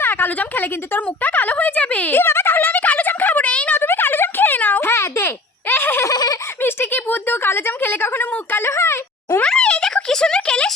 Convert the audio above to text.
না, কালো জাম খেলে কিন্তু তোর মুখটা কালো হয়ে যাবে। এই বাবা, তাহলে আমি কালো জাম খাবো না। এই নাও, তুমি কালো জাম খেয়ে নাও। হ্যাঁ দে। মিষ্টি কি বুদ্ধ, কালো জাম খেলে কখনো মুখ কালো হয়? উমা, এই দেখো কি সুন্দর কেলে।